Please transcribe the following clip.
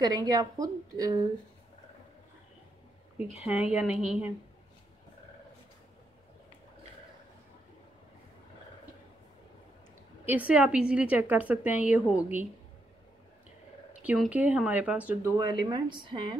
करेंगे आप खुद हैं या नहीं हैं। इससे आप इजीली चेक कर सकते हैं ये होगी, क्योंकि हमारे पास जो दो एलिमेंट्स हैं।